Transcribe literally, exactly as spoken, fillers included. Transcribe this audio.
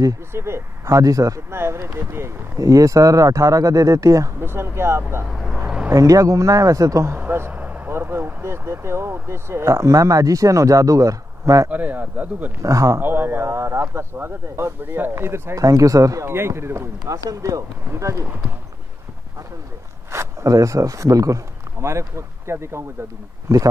जी। इसी पे? हाँ जी सर। कितना एवरेज देती है ये? ये सर अठारह का दे देती है। मिशन क्या आपका? इंडिया घूमना है वैसे तो। बस, और कोई उपदेश देते हो? उद्देश्य है? आ, मैं मैजिशियन हूँ, जादूगर मैं। अरे यार जादूगर है। हाँ। आओ आओ यार, आपका स्वागत है, बहुत बढ़िया है। इधर side. Thank you sir. यहीं खड़े रहो। आसन दो गीता जी, आसन दो। अरे सर बिल्कुल। हमारे को क्या दिखाऊंगा जादू में? दिखा।